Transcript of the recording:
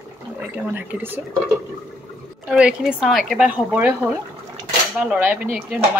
এতিয়া মই ঢাকি দিছোঁ। আৰু এইখিনি চাওঁ, একেবাৰে হ'বৰে হ'ল। এবাৰ লৰাই পিনি এইখিনি নমাই।